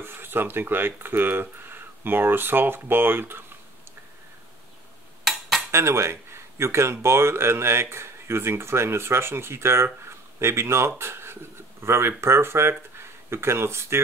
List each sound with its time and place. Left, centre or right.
0.0 s speech: right
5.7 s speech: right
10.0 s a sound: right
11.0 s speech: right